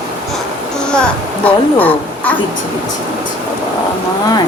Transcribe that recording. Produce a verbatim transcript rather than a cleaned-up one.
বলো, দিচ্ছি দিচ্ছি দিচ্ছি বাবা মা।